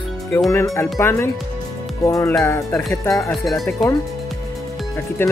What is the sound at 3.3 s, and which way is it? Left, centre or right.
Speech, centre.